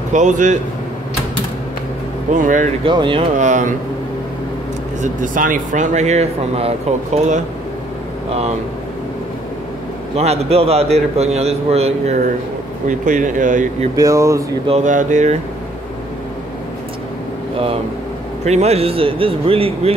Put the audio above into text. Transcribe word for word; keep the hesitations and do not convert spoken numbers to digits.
Close it. Boom, ready to go. You know, um, is a Dasani front right here from uh, Coca-Cola. Um, don't have the bill validator, but you know, this is where your where you put your, uh, your bills, your bill validator. Um, pretty much, this is a, this is really really.